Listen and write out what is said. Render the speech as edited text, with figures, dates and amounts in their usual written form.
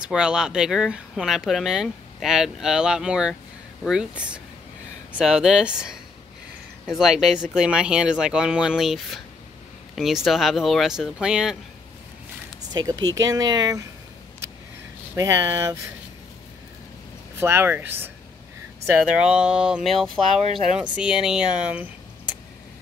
Were a lot bigger when I put them in. They had a lot more roots. So this is like basically my hand is like on one leaf and you still have the whole rest of the plant. Let's take a peek in there. We have flowers. So they're all male flowers. I don't see any